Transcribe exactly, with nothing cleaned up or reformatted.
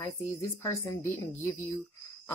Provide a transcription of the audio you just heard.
Pisces, this person didn't give you